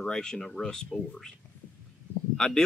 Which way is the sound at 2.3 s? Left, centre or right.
Centre.